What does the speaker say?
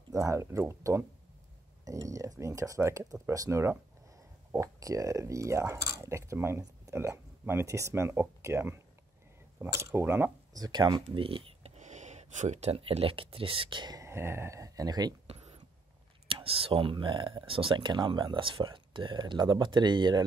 Den här rotorn i vindkraftverket att börja snurra, och via magnetismen och de här spolarna så kan vi få ut en elektrisk energi som sen kan användas för att ladda batterier.